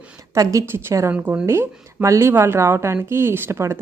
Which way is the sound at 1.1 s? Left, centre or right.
Centre.